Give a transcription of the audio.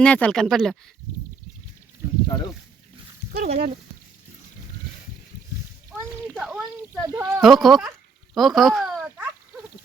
नाही चाल కనపడలే. करू का झालं? उंच उंच. हो हो हो हो.